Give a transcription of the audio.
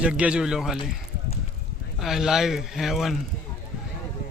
જગ્યા જોઈ લો ખાલી, આ લાઈવ હેવન.